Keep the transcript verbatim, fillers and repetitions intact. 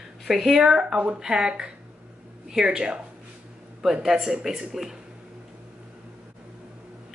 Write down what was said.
For hair, I would pack hair gel, but that's it basically.